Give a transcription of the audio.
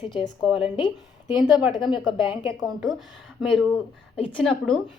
చేసుకోవాలండి. దీంతో పాటుగా మీ యొక్క బ్యాంక్ అకౌంటు మీరు ఇచ్చినప్పుడు.